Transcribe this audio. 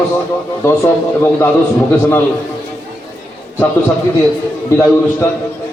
দশম এবং দ্বাদশ ভোকেশনাল ছাত্রছাত্রীদের বিদায় অনুষ্ঠান।